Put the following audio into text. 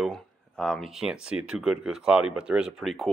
You can't see it too good because it's cloudy, but there is a pretty cool